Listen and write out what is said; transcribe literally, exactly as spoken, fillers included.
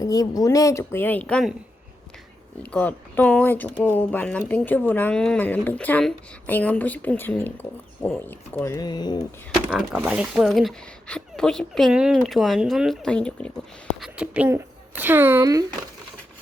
여기 문에 해줬고요. 이건 이것도 해주고 말랑핑 큐브랑 말랑핑 참, 아 이건 포시핑 참인 것 같고 이거는 아까 말했고 여기는 핫 포시핑 좋아하는 솜사탕이죠. 그리고 하트핑 참.